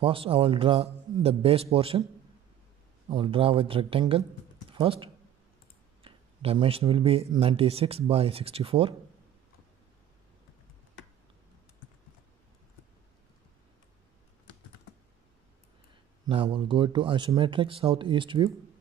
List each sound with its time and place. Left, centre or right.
0.0 s speech: right
3.1 s speech: right
16.3 s speech: right